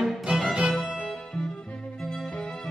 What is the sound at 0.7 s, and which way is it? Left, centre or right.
Music, centre.